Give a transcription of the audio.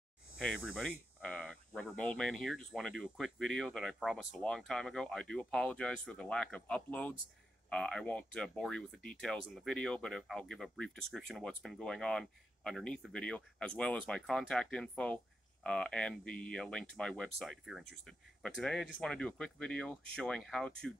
Hey everybody, Rubber Mold Man here. Just want to do a quick video that I promised a long time ago. I do apologize for the lack of uploads. I won't bore you with the details in the video, but I'll give a brief description of what's been going on underneath the video, as well as my contact info and the link to my website if you're interested. But today I just want to do a quick video showing how to